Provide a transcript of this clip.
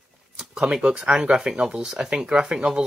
Comic books and graphic novels. I think graphic novels